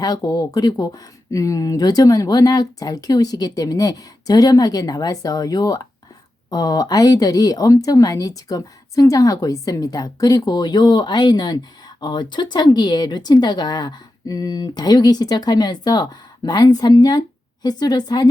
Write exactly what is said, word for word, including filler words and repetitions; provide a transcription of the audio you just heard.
하고, 그리고 음, 요즘은 워낙 잘 키우시기 때문에 저렴하게 나와서 요 어, 아이들이 엄청 많이 지금 성장하고 있습니다. 그리고 요 아이는 어, 초창기에 루친다가 음, 다육이 시작하면서 만 삼 년 횟수로 사 년.